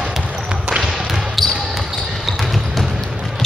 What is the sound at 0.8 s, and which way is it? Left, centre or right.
Basketball bounce, centre.